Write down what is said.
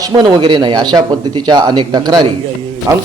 Watchman वगैरे नाही, अशा पद्धतीच्या अनेक तक्रारी.